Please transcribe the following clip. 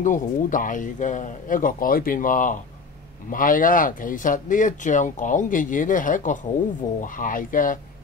都好大嘅一個改變喎。唔係㗎，其實呢一仗講嘅嘢呢係一個好和諧嘅。